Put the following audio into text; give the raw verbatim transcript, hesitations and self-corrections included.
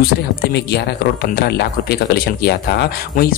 दूसरे हफ्ते में ग्यारह करोड़ पंद्रह लाख रुपए का कलेक्शन किया था। वहीं।